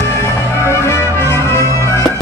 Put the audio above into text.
(no speech)